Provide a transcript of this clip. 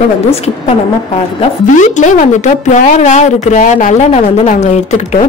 வந்து ஸ்கிப் பண்ணாமல் பாருங்க. வீட்டிலே வந்துட்டு பியூராக இருக்கிற நல்லெண்ணெய் வந்து நாங்கள் எடுத்துக்கிட்டோம்.